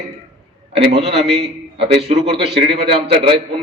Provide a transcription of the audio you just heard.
आणि म्हणून आम्ही आता हे सुरू करतो. शिर्डीमध्ये आमचा ड्राईव्ह पूर्ण.